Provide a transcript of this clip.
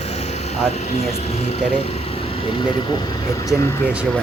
ಆತ್ಮೀಯ ಸ್ನೇಹಿತರೆ, ಎಲ್ಲರಿಗೂ HN Keshavan.